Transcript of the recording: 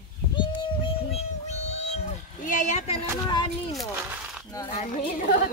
Y allá tenemos a Nino. No, a Nino.